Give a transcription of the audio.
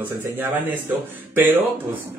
Nos enseñaban esto, pero pues